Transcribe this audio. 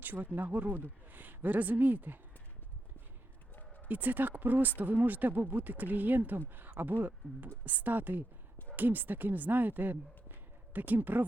Нагороду. Ви розумієте? І це так просто. Ви можете або бути клієнтом, або стати кимсь таким, знаєте, таким.